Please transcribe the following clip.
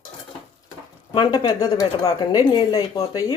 మంట పెద్దది పెట్టబాకండి, నీళ్ళు అయిపోతాయి.